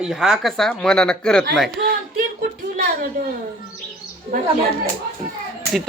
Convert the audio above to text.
हा कसा मनानं करत नाही. तेल कुठं ठेवला बाटली? तिथं.